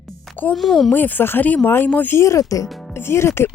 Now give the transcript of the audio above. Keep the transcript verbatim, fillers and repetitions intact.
Кому ми взагалі маємо вірити? Вірити.